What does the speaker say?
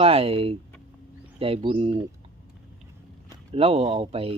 ว่าไอ้ใจบุญ เราเอาไป